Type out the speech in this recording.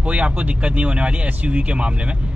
कोई आपको दिक्कत नहीं होने वाली SUV के मामले में।